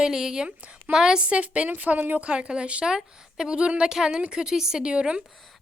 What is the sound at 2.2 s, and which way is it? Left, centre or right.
A woman's voice, right.